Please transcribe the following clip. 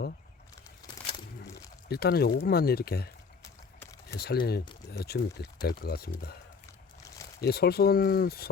일단은 요것만 이렇게 살려주면 될 것 같습니다. 이 솔순.